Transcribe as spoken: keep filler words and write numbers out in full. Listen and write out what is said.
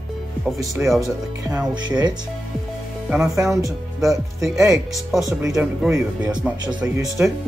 Obviously I was at the cow shed and I found that the eggs possibly don't agree with me as much as they used to.